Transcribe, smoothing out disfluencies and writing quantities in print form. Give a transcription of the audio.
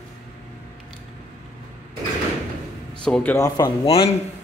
So we'll get off on one.